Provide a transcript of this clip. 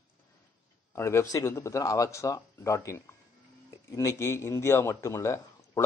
அதோட வெப்சைட் வந்து பார்த்தீங்கன்னா avaxa.in. இன்றைக்கி இந்தியா மட்டுமல்ல,